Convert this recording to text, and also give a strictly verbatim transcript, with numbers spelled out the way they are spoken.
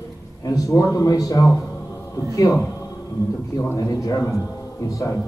And swore to myself to kill, to kill any German in sight.